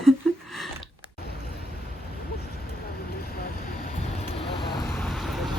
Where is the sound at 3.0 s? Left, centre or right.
Left.